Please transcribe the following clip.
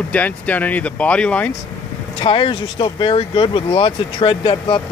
Dents down any of the body lines. Tires are still very good with lots of tread depth left.